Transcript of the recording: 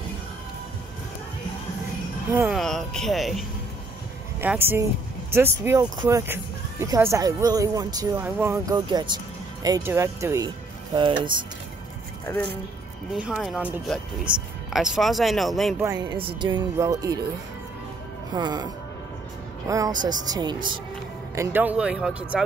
Okay. Actually, just real quick, because I really want to, I want to go get a directory, because I've been behind on the directories. As far as I know, Lane Bryant isn't doing well either. Huh. What else has changed? And don't worry, Hawkins,